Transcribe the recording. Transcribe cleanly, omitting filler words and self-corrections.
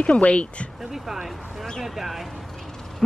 You can wait. They'll be fine. They're not gonna die.